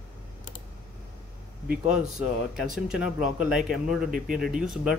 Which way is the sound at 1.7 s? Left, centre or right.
Centre.